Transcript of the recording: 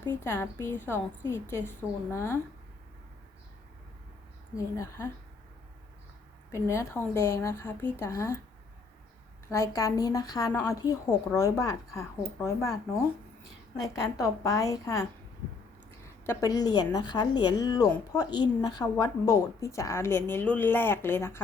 พี่จ๋าปี2470นะ นี่นะคะ เป็นเนื้อทองแดงนะคะ พี่จ๋า รายการนี้นะคะน้องเอาที่600บาทค่ะ600บาทเนาะ รายการต่อไปค่ะ จะเป็นเหรียญนะคะ เหรียญหลวงพ่ออินนะคะ วัดโบสถ์พี่จ๋าเหรียญนี้รุ่นแรกเลยนะคะ